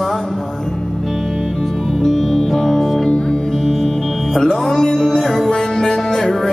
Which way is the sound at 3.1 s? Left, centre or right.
Left.